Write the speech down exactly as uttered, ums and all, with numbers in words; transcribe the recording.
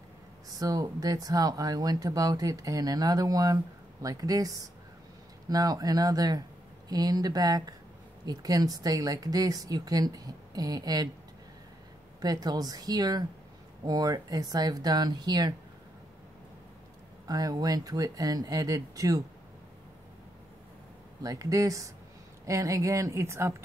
So that's how I went about it. And another one like this. Now another in the back. It can stay like this. You can uh, add petals here, or as I've done here, I went with and added two like this. And again, it's up